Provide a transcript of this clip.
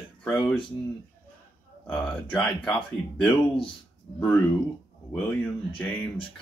Frozen dried coffee, Bill's Brew, William James.